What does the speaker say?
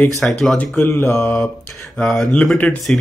एक psychological limited series.